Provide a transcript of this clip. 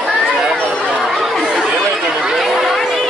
ఏమైంది?